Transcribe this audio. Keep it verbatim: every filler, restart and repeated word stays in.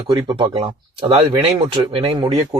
குறிப்பு பார்க்கலாம். அதாவது வினைமுற்று, வினை முடியக்கூடிய.